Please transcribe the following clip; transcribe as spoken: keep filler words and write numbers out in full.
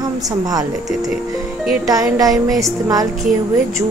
हम संभाल लेते थे। ये tie and die में इस्तेमाल किए हुए जूट।